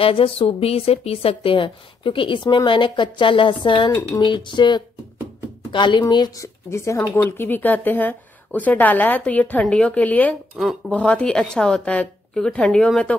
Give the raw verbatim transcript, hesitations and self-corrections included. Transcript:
As a soup भी इसे P सकते हैं, क्योंकि इसमें मैंने कच्चा लहसुन, मिर्च, काली मिर्च जिसे हम गोलकी भी कहते हैं, उसे डाला है। तो ये ठंडियों के लिए बहुत ही अच्छा होता है, क्योंकि ठंडियों में तो।